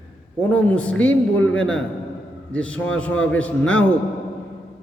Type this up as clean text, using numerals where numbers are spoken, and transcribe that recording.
কোনো মুসলিম বলবে না যে সমাবেশ না হোক।